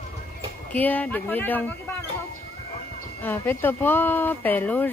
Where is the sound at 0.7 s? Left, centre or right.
Centre.